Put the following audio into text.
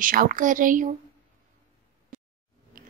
Out कर रही हूँ।